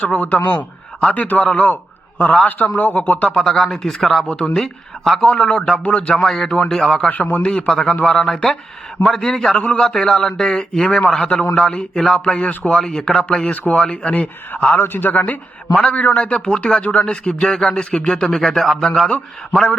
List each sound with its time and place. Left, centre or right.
0.2 s a man's voice: left
3.3 s speech: centre
4.3 s a man's voice: centre
6.2 s a man's voice: centre
7.1 s speech: left
7.4 s a man's voice: centre
12.7 s a man's voice: centre
14.8 s a man's voice: left
15.7 s a man's voice: centre